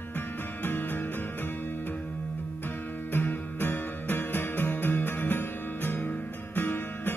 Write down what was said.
(no speech)